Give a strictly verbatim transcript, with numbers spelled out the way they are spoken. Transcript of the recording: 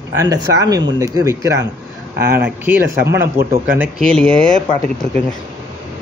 அந்த சாமி முன்னுக்கு வைக்கிறாங்க. ஆனால் கீழே சம்மணம் போட்டு உட்காந்து கீழேயே பார்த்துக்கிட்டு இருக்குங்க.